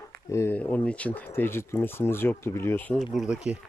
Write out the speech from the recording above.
Onun için tecrit kümesimiz yoktu biliyorsunuz. Buradaki